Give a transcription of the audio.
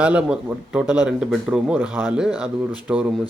மேலே டோட்டலாக 2 பெட்ரூமும் ஒரு ஹாலு, அது ஒரு ஸ்டோர் ரூமும்.